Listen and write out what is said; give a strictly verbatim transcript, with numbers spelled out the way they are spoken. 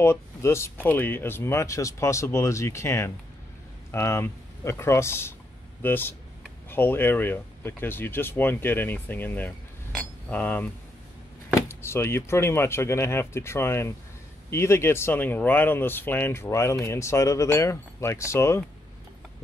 This pulley as much as possible as you can um, across this whole area, because you just won't get anything in there. Um, so you pretty much are gonna have to try and either get something right on this flange, right on the inside over there, like so.